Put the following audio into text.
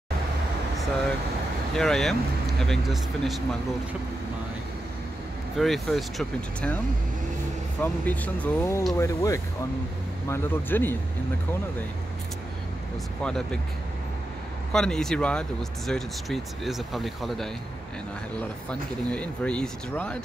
So here I am, having just finished my little trip, my very first trip into town, from Beachlands all the way to work on my little Ginny in the corner there. It was quite an easy ride. It was deserted streets. It is a public holiday, and I had a lot of fun getting her in. Very easy to ride.